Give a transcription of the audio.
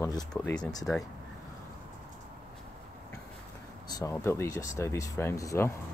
I just put these in today. So I built these yesterday, these frames as well.